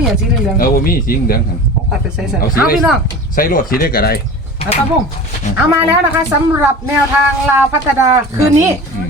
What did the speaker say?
อย่างสีเหลือง เออบ่มีสีเหลืองหั่น ๆไปใส่ใส่ เอาสี เอาพี่น้อง ใส่รถสีได้ก็ได้ เอาตาบุ้งเอามาแล้วนะคะสำหรับแนวทางลาวพัฒนาคืนนี้ อืม